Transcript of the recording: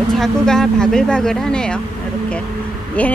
자구가 바글바글하네요. 이렇게.